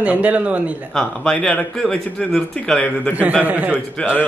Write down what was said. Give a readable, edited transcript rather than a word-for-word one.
എന്റെ ഒന്നും വന്നില്ല. അപ്പൊ അതിന്റെ ഇടക്ക് വെച്ചിട്ട് നിർത്തി കളയരുത് ഇതൊക്കെ എന്താണെന്നൊക്കെ ചോദിച്ചിട്ട്. അത്.